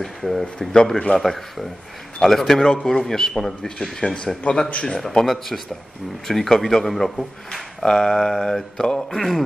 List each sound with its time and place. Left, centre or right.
0.0 s speech: centre
0.6 s a man's voice: centre
1.1 s a man's voice: centre
4.0 s a man's voice: left; by 7.6 s centre
7.8 s a man's voice: centre